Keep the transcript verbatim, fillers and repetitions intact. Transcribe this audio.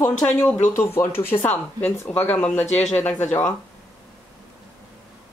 Włączeniu Bluetooth włączył się sam, więc uwaga, mam nadzieję, że jednak zadziała.